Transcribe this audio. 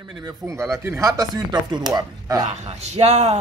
Mimi nimefunga lakini hata sijui nitafuturu wapi. La hasha.